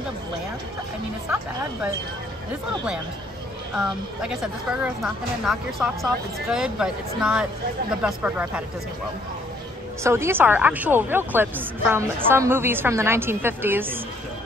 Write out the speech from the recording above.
Of bland. I mean, it's not bad, but it is a little bland. Like I said, this burger is not going to knock your socks off. It's good, but it's not the best burger I've had at Disney World. So these are actual real clips from some movies from the 1950s.